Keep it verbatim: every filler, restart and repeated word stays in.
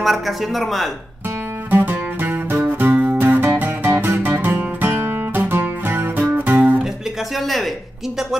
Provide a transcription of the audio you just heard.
Marcación normal. Explicación leve. Quinta cuerda.